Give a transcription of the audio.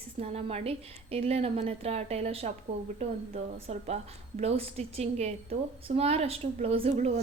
ಸ್ನಾನ ಮಾಡಿ ಇಲ್ಲೇ ನಮ್ಮ ಮನೆ ಹತ್ರ ಟೈಲರ್ ಶಾಪ್ಗೆ ಹೋಗ್ಬಿಟ್ಟು ಒಂದು ಸ್ವಲ್ಪ ಬ್ಲೌಸ್ ಸ್ಟಿಚಿಂಗೇ ಇತ್ತು. ಸುಮಾರಷ್ಟು ಬ್ಲೌಸುಗಳು.